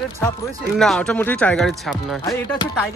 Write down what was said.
ছাপ রয়েছে? না, ওটা মোটেই টাইগারের ছাপ নয়। আরে এটা হচ্ছে টাইগার।